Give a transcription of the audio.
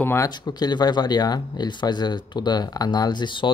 Automático que ele vai variar, ele faz toda a análise só.